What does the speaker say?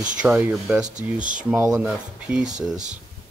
Just try your best to use small enough pieces.